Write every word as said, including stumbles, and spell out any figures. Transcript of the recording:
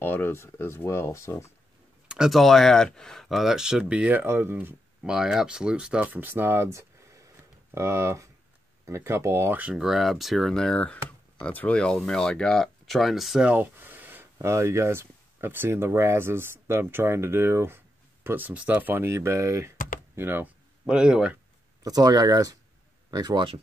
autos as well. So that's all I had. Uh, that should be it, other than my absolute stuff from Snods, uh, and a couple auction grabs here and there. That's really all the mail I got. Trying to sell. Uh, you guys have seen the razzes that I'm trying to do. Put some stuff on eBay, you know. But anyway, that's all I got, guys. Thanks for watching.